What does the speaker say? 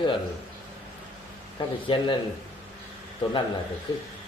ถ้าไปเขียนนั่น ตัวนั้นน่ะก็คือ